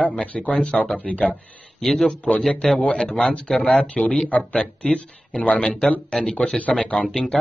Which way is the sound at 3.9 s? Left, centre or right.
Centre.